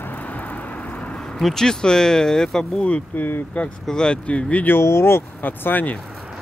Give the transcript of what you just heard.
Ну, чисто это будет, как сказать, видеоурок от Сани.